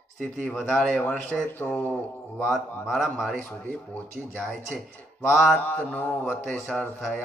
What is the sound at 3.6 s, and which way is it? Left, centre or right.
Mantra, left.